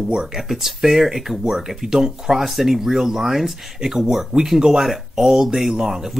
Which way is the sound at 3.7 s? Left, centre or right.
Centre.